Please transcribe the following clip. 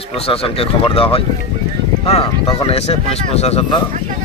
প্রশাসনকে খবর দেওয়া হয়। হ্যাঁ, তখন এসে পুলিশ প্রশাসনরা।